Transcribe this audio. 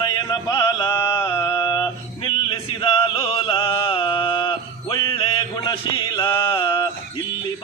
ನಯನ ಬಾಲ ನಿಲ್ಲಿಸಿದ ಲೋಲ, ಒಳ್ಳೆ ಗುಣಶೀಲ ಇಲ್ಲಿ.